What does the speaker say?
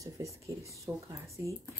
Sophisticated, so classy.